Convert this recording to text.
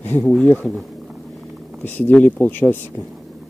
Уехали. Посидели полчасика.